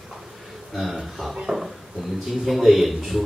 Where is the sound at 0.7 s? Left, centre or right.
Centre.